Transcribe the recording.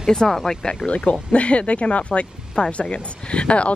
It's not like that really cool. They come out for like 5 seconds. I'll